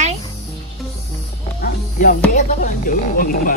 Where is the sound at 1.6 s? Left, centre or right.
Left.